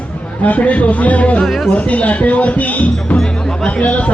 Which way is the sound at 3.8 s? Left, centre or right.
Left.